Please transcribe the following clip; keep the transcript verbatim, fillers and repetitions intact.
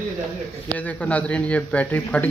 ये देखो नाजरीन, ये बैटरी फट।